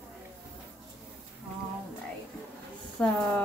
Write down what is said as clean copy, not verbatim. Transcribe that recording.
All right, so.